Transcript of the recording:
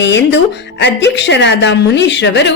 ಎಂದು ಅಧ್ಯಕ್ಷರಾದ ಮುನೀಶ್ ರವರು.